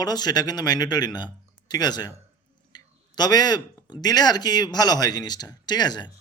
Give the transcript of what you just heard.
সেটা কিন্তু ম্যান্ডেটরি না, ঠিক আছে? তবে দিলে আর কি ভালো হয় জিনিসটা, ঠিক আছে?